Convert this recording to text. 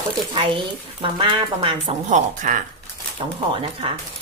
ก็จะใช้มาม่าประมาณ2ห่อค่ะ2ห่อนะคะ